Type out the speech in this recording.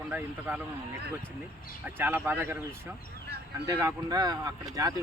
ఇంతకాలం నెట్టుకొచ్చింది. అది చాలా బాధాకర విషయం. అంతేకాకుండా అక్కడ జాతి.